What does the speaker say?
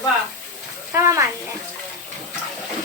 Tamam anne.